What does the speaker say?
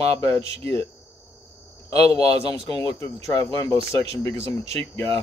My bad you get. Otherwise, I'm just going to look through the Trav Lambo section because I'm a cheap guy.